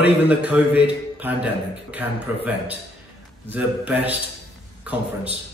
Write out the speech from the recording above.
Even the COVID pandemic can prevent the best conference.